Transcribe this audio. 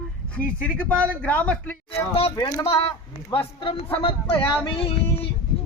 ఈ సిరికిపాలెం గ్రామస్తులు దేవతాభ్యో నమః. వస్త్రం సమర్పయామి.